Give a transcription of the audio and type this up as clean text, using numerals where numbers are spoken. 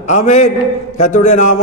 ஆமென். கர்த்தருடைய நாமம்.